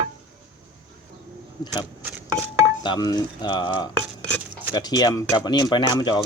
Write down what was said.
ครับ ตำกระเทียมกับอันนี้ไปหน้ามันจะออก